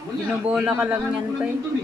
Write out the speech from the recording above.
Binobola ka lang yan, tay.